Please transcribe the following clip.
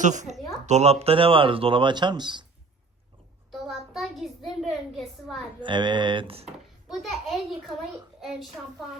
Yıkanıyor. Dolapta ne vardı? Dolabı açar mısın? Dolapta gizli bölgesi vardı. Evet. Bu da el yıkama şampuanı.